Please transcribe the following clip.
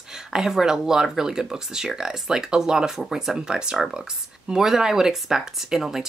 I have read a lot of really good books this year, guys. Like a lot of 4.75 star books. More than I would expect in only